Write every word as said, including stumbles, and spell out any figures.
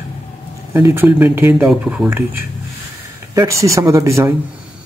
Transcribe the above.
and it will maintain the output voltage. Let's see some other design.